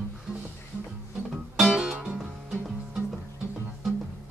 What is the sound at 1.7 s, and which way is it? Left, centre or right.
Music, centre.